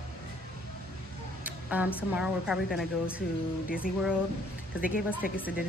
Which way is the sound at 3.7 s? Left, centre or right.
Left.